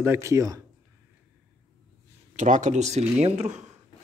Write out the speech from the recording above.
Daqui, ó. Troca do cilindro.